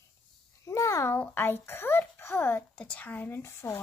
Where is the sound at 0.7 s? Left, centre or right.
Left.